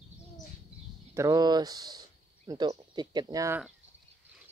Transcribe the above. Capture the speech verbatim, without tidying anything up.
Terus untuk tiketnya.